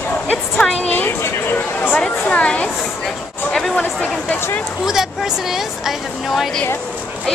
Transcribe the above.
It's tiny, but it's nice. Everyone is taking pictures. Who that person is, I have no idea. Are you